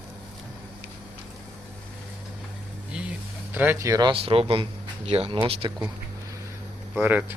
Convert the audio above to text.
І третій раз робимо діагностику перед.